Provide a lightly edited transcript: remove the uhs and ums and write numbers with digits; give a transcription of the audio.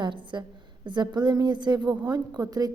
Серце, запали мені цей вогонь, котрий.